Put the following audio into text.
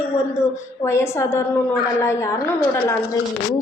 ಒಂದು ವಯಸ್ಸಾದವ್ರನ್ನೂ ನೋಡೋಲ್ಲ, ಯಾರನ್ನೂ ನೋಡೋಲ್ಲ ಅಂದರೆ.